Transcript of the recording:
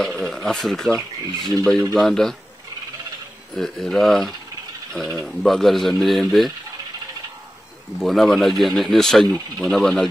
Africa, ezizimba Uganda, era mbagaliza mirembe bonna n'essanyu bonna.